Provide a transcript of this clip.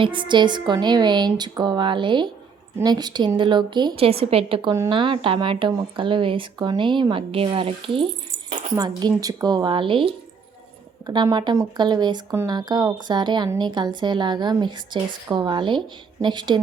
Mix చేసుకొని వేయించుకోవాలి. Next ఇందులోకి చేసి పెట్టుకున్న టమాటో ముక్కలు వేసుకొని మగ్గే వరకు మగ్గించుకోవాలి. టమాటా ముక్కలు వేసుకున్నాక ఒకసారి అన్నీ కలిసేలాగా మిక్స్ చేసుకోవాలి. నెక్స్ట్.